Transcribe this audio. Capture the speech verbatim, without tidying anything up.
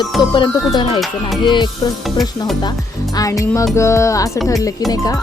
तोपर्यंत कुठं राहायचं ना, हे एक प्र प्रश्न होता. आणि मग अ, असं ठरलं की नाही का.